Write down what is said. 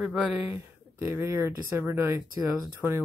Everybody, David here, December 9th, 2021.